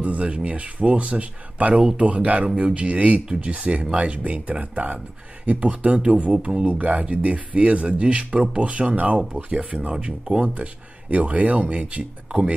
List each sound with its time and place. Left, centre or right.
0.0 s speech: right
1.8 s speech: centre
2.0 s speech: right
2.5 s speech: right
11.1 s speech: right